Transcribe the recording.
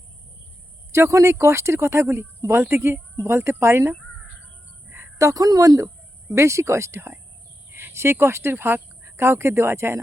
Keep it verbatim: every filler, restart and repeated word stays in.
যখন এই কষ্টের কথাগুলি বলতে গিয়ে বলতে পারি না, তখন বন্ধু বেশি কষ্ট হয়। সেই কষ্টের ভাগ কাউকে দেওয়া যায় না।